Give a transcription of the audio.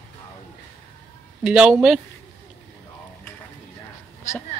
Đi đâu không biết.